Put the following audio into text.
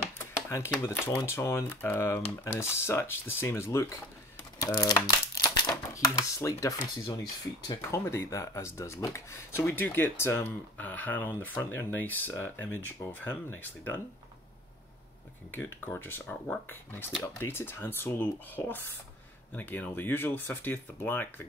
Han came with a tauntaun, and as such, the same as Luke, he has slight differences on his feet to accommodate that, as does Luke. So we do get Han on the front there, nice image of him, nicely done. Looking good, gorgeous artwork, nicely updated. Han Solo Hoth, and again all the usual 50th, the black, the